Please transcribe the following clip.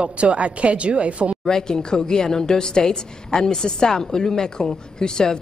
Dr. Akeju, a former rec in Kogi and Ondo State, and Mrs. Sam Olumekun, who served